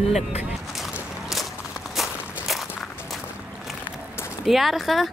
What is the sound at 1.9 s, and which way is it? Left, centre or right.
Walk, centre.